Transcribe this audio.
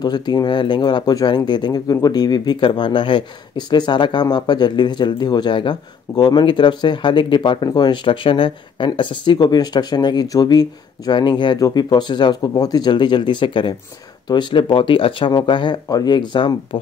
2 से 3 महीने लेंगे और आपको ज्वाइनिंग दे देंगे, क्योंकि उनको डीवी भी करवाना है। इसलिए सारा काम आपका जल्दी से जल्दी हो जाएगा। गवर्नमेंट की तरफ से हर एक डिपार्टमेंट को इंस्ट्रक्शन है एंड एसएससी को भी इंस्ट्रक्शन है कि जो भी ज्वाइनिंग है, जो भी प्रोसेस है, उसको बहुत ही जल्दी जल्दी से करें। तो इसलिए बहुत ही अच्छा मौका है और ये एग्ज़ाम।